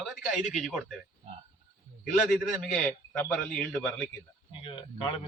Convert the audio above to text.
ಅದಕ್ಕೆ 5 ಕೆಜಿ ಕೊಡ್ತೇವೆ. ಇಲ್ಲದಿದ್ರೆ ನಮಗೆ ರಬ್ಬರಲ್ಲಿ ಈಲ್ಡ್ ಬರ್ಲಿಕ್ಕಿಲ್ಲ. ಈಗ ಕಾಳು.